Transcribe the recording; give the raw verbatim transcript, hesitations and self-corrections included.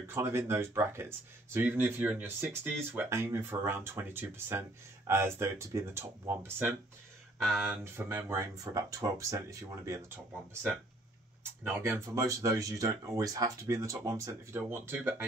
Kind of in those brackets. So even if you're in your sixties, we're aiming for around twenty-two percent as though to be in the top one percent. And for men, we're aiming for about twelve percent if you want to be in the top one percent. Now, again, for most of those, you don't always have to be in the top one percent if you don't want to, but